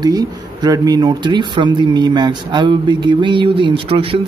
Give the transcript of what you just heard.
The Redmi Note 3 from the Mi Max. I will be giving you the instructions.